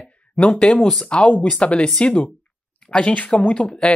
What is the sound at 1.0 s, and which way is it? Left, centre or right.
Speech, left.